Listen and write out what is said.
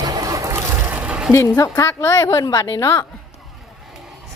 ดินคักเลยเพิ่นบัดนี่เนาะ.